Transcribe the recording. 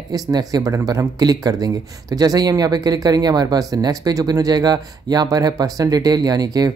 इस नेक्स्ट के बटन पर हम क्लिक कर देंगे। तो जैसे ही हम यहाँ पे क्लिक करेंगे हमारे पास next page open हो जाएगा। यहाँ पर है पर्सनल डिटेल, यानी कि